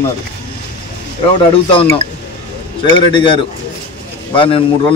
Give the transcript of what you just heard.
ఉన్నారు. ఒకటి అడుగుతా ఉన్నాం, శ్రీధర్ రెడ్డి గారు బాగా నేను 3 రోజులు.